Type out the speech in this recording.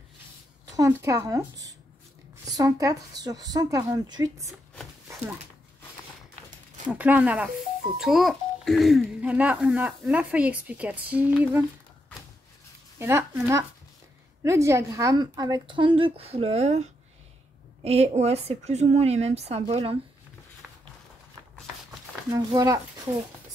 30-40, 104 sur 148 points. Donc là, on a la photo. Là, on a la feuille explicative. Et là, on a le diagramme avec 32 couleurs. Et ouais, c'est plus ou moins les mêmes symboles, hein. Donc voilà pour